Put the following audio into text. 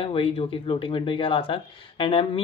वही जो कि फ्लोटिंग विंडो ही कहलाता है। एंड